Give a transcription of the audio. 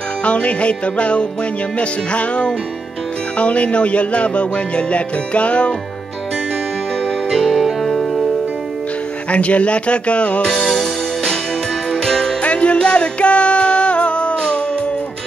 Only hate the road when you're missing home. Only know you love her when you let her go. And you let her go. And you let her go.